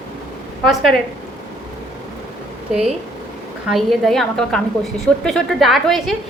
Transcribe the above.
অস্কারের। এই খাইয়ে দাইয়ে আমাকে আবার কামি করছে। ছোট্ট ছোট্ট ডাঁট হয়েছে।